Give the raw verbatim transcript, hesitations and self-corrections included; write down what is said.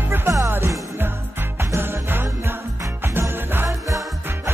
Everybody.